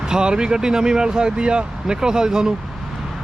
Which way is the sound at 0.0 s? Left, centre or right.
Centre.